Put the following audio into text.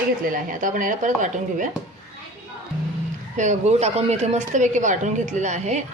घेतलेला आहे. आता आपण याला परत वाटून घेऊया. गूळ टाकून मी इथे मस्तपैकी वाटून घेतलेला आहे.